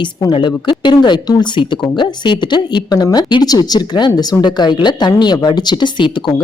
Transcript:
Teaspoon அளவுக்கு பெருங்காய தூள் சேர்த்துக்கோங்க. சேர்த்துட்டு இப்ப நம்ம இடிச்சு வச்சிருக்கிற அந்த சுண்டைக்காய்களை தண்ணியை வடிச்சிட்டு சேர்த்துக்கோங்க.